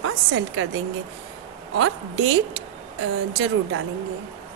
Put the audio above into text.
पास send कर देंगे और डेट ज़रूर डालेंगे।